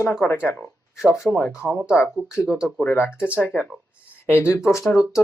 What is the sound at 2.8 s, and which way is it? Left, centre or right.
Speech, left.